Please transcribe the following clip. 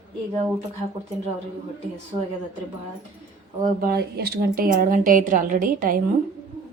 ಈಗ ಊಟಕ್ಕೆ ಹಾಕ್ಕೊಡ್ತೀನಿ ರೀ ಅವ್ರಿಗೆ. ಹೊಟ್ಟೆ ಹಸು ಆಗ್ಯದತ್ರಿ ಭಾಳ. ಅವಾಗ ಭಾಳ ಎಷ್ಟು ಗಂಟೆ? 2 ಗಂಟೆ ಐತ್ರಿ ಆಲ್ರೆಡಿ ಟೈಮು.